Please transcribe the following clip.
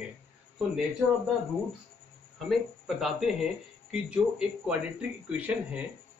तो nature of the roots हमें बताते हैं कि जो एक क्वाड्रेटिक इक्वेशन है।